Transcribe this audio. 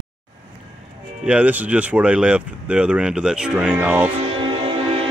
Yeah, this is just where they left the other end of that string off.